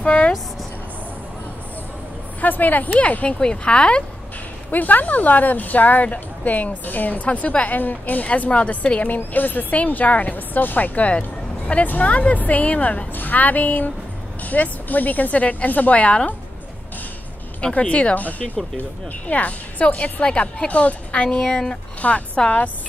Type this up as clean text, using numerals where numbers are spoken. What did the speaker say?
First, house-made ají, I think we've had. We've gotten a lot of jarred things in Tonsupa and in Esmeralda City. I mean, it was the same jar and it was still quite good. But it's not the same as having, this would be considered encebollado. Encurtido. Aquí encurtido, yeah. Yeah, so it's like a pickled onion hot sauce.